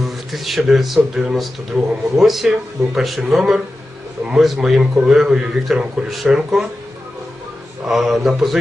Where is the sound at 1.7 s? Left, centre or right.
Centre.